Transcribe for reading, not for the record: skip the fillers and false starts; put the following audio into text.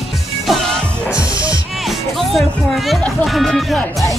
It's so horrible. I feel like I'm too close.